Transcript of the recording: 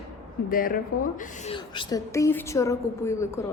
Дерево, штатив вчора купили.